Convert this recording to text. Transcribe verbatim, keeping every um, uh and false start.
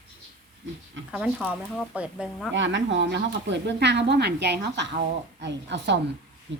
ค่ะมันหอมแล้วเขาก็เปิดเบิ่งเนาะ จ้ามันหอมแล้วเขาก็เปิดเบื้องทางเขาบ่มั่นใจเขาก็เอาไอ้เอาส้มนี่